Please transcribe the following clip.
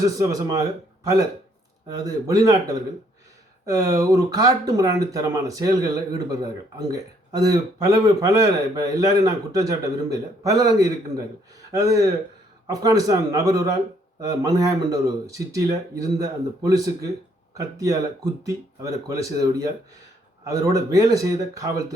துரதிருஷ்டவசமாக பலர், அதாவது வெளிநாட்டவர்கள், ஒரு காட்டு மிராண்டித்தனமான செயல்களில் ஈடுபடுகிறார்கள் அங்கே. அது பலர் இப்போ எல்லாரையும் நான் குற்றச்சாட்ட விரும்பல, பலர் அங்கே இருக்கின்றார்கள். அதாவது ஆப்கானிஸ்தான் நபர் ஒரு ஆள் மன்ஹாம் என்ற ஒரு சிட்டியில் இருந்த அந்த போலீஸுக்கு கத்தியால் குத்தி அவரை கொலை செய்தபடியால் அவரோட வேலை செய்த காவல்துறை.